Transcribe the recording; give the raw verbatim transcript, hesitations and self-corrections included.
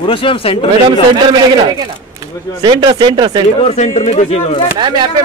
Urvashi ma'am centre madam centre में देखिए ना, centre centre centre एक और सेंटर में देखिएगा मैडम। मैम यहाँ पे।